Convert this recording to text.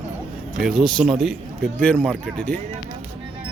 మీరు చూస్తున్నది పెబ్బేరు మార్కెట్ ఇది.